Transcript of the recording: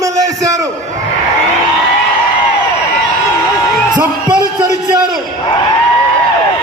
వేశారు, జబ్బలు చరిచారు.